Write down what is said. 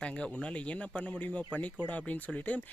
உன்னால் என்ன பண்ண முடியுமோ பண்ணிக்கூடா அப்படின்னு சொல்லிட்டு.